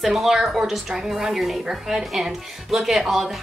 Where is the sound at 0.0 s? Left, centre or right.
Centre.